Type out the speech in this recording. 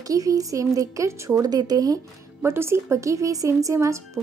पकी हुई सेम देखकर छोड़ देते हैं, बट उसी पकी हुई सेम से हम आज।